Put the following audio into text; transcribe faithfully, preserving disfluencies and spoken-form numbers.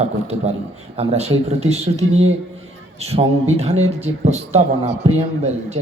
করতে পারি। আমরা সেই প্রতিশ্রুতি নিয়ে সংবিধানের যে প্রস্তাবনা, প্রিয়াম্বেল।